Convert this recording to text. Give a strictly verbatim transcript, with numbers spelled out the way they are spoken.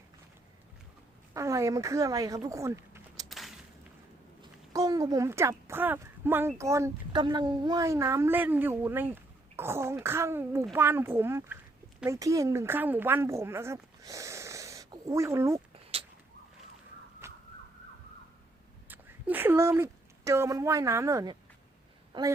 อะไรมันคืออะไรครับทุกคน กล้องของผมจับภาพมังกรกำลังว่ายน้ำเล่นอยู่ในคลองข้างหมู่บ้านผม ในที่แห่งหนึ่งข้างหมู่บ้านผมนะครับ อุ้ยขนลุก นี่คือเริ่มนี่เจอมันว่ายน้ำเลยเหรอเนี่ย อะไร